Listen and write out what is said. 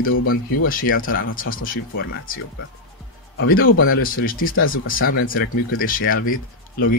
Videóban jó eséllyel találhatsz hasznos információkat. A videóban először is tisztázzuk a számrendszerek működési elvét, logikáját.